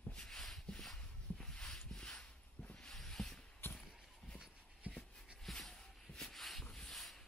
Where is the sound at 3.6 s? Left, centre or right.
Left.